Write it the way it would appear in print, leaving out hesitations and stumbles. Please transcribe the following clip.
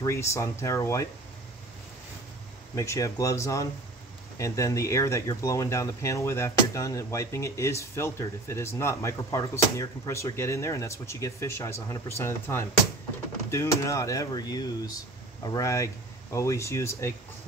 3 Sonterra wipe. Make sure you have gloves on. And then the air that you're blowing down the panel with after you're done and wiping it is filtered. If it is not, microparticles in the air compressor get in there, and that's what you get fish eyes 100% of the time. Do not ever use a rag. Always use a